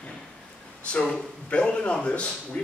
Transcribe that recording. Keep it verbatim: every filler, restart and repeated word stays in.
So building on this, we